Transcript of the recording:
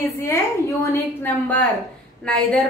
Is a unique number, neither.